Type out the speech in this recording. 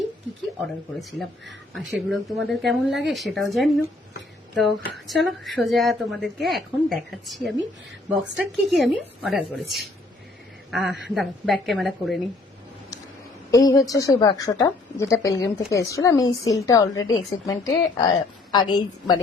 কি কি অর্ডার করেছিলাম আর সেগুলো তোমাদের কেমন লাগে সেটাও জানিও। তো চলো সোজা তোমাদেরকে এখন দেখাচ্ছি আমি বক্সটা কি কি আমি অর্ডার করেছি। দাঁড়াও, ব্যাক ক্যামেরা করে নিই। এই হচ্ছে সেই বাক্সটা যেটা পিলগ্রিম থেকে এসেছিল। আমি এই সিলটা অলরেডি এক্সাইটমেন্টে আগেই মানে।